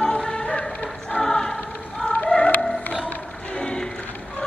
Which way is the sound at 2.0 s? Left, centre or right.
Left.